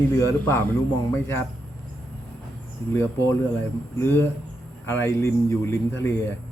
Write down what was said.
มีเรือหรือเปล่าไม่รู้มองไม่ชัด เรือโป๊เรืออะไรเรืออะไรริมอยู่ริมทะเล